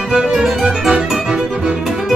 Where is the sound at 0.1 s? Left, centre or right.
Centre.